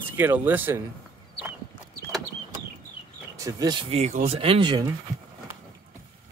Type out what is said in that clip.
Let's get a listen to this vehicle's engine.